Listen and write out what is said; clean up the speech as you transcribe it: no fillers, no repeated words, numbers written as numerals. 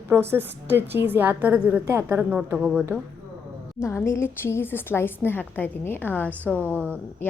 Processed cheese ಯಾವ ಥರದ್ದು ಇರುತ್ತೆ ಆ ಥರದ್ದು ನೋಡಿ ತೊಗೋಬೋದು. ನಾನಿಲ್ಲಿ ಚೀಸ್ ಸ್ಲೈಸ್ನೇ ಹಾಕ್ತಾಯಿದ್ದೀನಿ. ಸೊ.